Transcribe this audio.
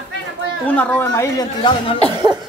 Una roba de maíz le han tirado en el...